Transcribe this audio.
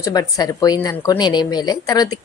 But సరిపోయింది అనుకో, నేనేం వేయలే. తర్వాత.